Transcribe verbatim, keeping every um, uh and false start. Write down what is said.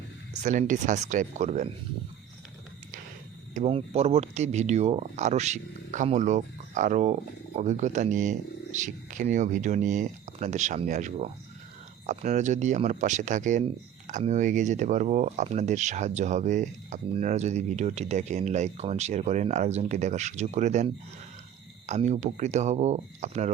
চ্যানেলটি সাবস্ক্রাইব করবেন এবং পরবর্তী ভিডিও আরও শিক্ষামূলক, আরও অভিজ্ঞতা নিয়ে, শিক্ষণীয় ভিডিও নিয়ে আপনাদের সামনে আসব। আপনারা যদি আমার পাশে থাকেন, আমিও এগিয়ে যেতে পারবো, আপনাদের সাহায্য হবে। আপনারা যদি ভিডিওটি দেখেন, like, comment, share করেন, আরেকজনকে দেখার সুযোগ করে দেন, আমি উপকৃত হব, আপনারা।